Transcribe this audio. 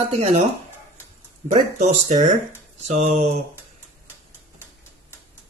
Ating bread toaster. So,